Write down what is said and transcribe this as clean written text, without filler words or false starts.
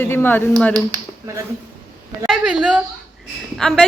ती मारून मारून. मला दे. काय पिल्लू आंब्या.